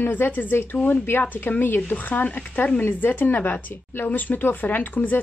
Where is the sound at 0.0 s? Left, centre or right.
Left.